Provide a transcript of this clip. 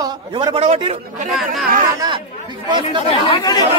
ఎవరు పడగొట్టిరు?